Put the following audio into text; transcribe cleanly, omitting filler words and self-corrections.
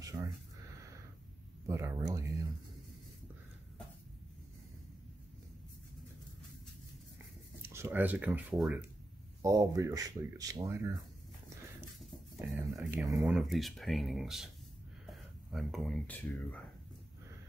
Sorry, but I really am. So as it comes forward, it obviously gets lighter. And again, one of these paintings, I'm going to